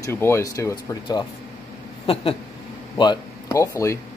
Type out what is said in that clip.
Two boys too, it's pretty tough. But hopefully